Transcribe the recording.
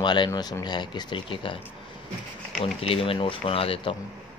वाला इन्होंने समझाया किस तरीके का है, उनके लिए भी मैं नोट्स बना देता हूँ।